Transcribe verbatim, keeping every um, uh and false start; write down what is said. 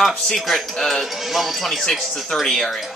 Top secret, uh, level twenty-six to thirty area.